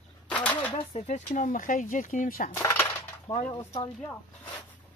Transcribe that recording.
آجا بس فکر کنم می‌خوای جل کنیم شم. با یه استادی بیا.